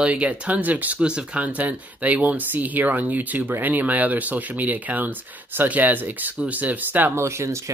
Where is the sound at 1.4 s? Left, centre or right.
Right.